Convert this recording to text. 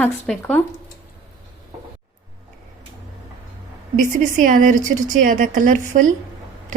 ಹಾಕಿಸ್ಬೇಕು. ಬಿಸಿ ಬಿಸಿಯಾದ, ರುಚಿ ರುಚಿಯಾದ, ಕಲರ್ಫುಲ್.